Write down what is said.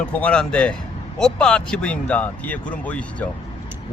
공활한데 오빠 TV입니다. 뒤에 구름 보이시죠?